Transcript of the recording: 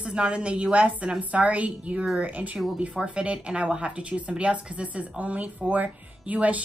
Is not in the US, then I'm sorry, your entry will be forfeited and I will have to choose somebody else because this is only for US.